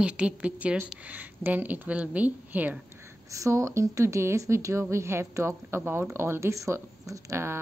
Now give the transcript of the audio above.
Pictures, then it will be here. So in today's video we have talked about all these.